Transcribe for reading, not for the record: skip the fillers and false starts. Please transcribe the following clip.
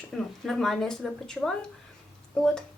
Ну, нормально я себе почуваю. От.